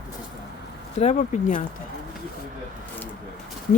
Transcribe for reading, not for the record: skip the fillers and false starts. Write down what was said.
Треба підняти.